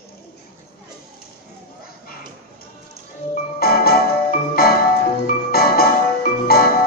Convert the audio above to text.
(no speech)